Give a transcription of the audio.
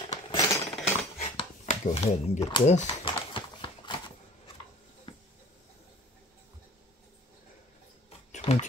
Go ahead and get this.